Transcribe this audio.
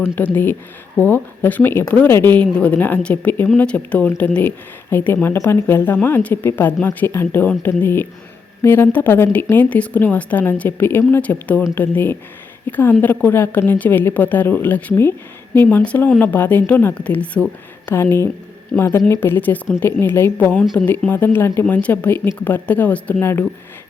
ఉంటుంది. ఓ లక్ష్మి ఎప్పుడూ రెడీ అయింది వదిన అని చెప్పి యమున చెప్తూ ఉంటుంది. అయితే మండపానికి వెళ్దామా అని చెప్పి పద్మాక్షి అంటూ ఉంటుంది. మీరంతా పదండి, నేను తీసుకుని వస్తానని చెప్పి యమున చెప్తూ ఉంటుంది. ఇక అందరూ కూడా అక్కడి నుంచి వెళ్ళిపోతారు. లక్ష్మి, నీ మనసులో ఉన్న బాధ ఏంటో నాకు తెలుసు, కానీ మదన్ని పెళ్లి చేసుకుంటే నీ లైఫ్ బాగుంటుంది. మదన్ లాంటి మంచి అబ్బాయి నీకు భర్తగా వస్తున్నాడు.